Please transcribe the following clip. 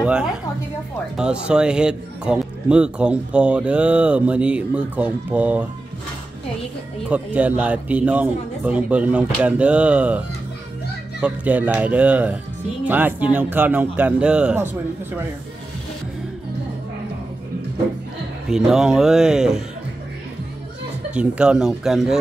Fork? I'll give you a fork. ຊ່ອຍເຮັດຂອງມື້ຂອງພໍ່ເດີ ມື້ນີ້ມື້ຂອງພໍ່. ຂອບໃຈຫຼາຍພີ່ນ້ອງ ເບິ່ງນຳກັນເດີ ຂອບໃຈຫຼາຍເດີ ມາກິນນຳເຂົ້ານຳກັນເດີ. Come on, sweetie, you can sit right here. ພີ່ນ້ອງເອີຍ ກິນເຂົ້ານຳກັນເດີ.